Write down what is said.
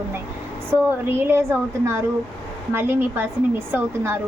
ఉన్నాయి. So realise అవుతున్నారు, మళ్ళీ మీ పర్సన్ని మిస్ అవుతున్నారు.